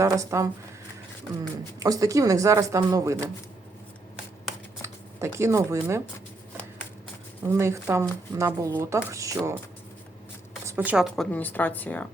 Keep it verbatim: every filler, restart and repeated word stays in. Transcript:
Зараз там м, ось такі в них зараз там новини. Такі новини в них там на болотах, що спочатку адміністрація.